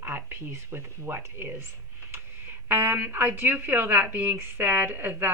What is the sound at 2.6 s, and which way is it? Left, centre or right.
A woman's voice, right.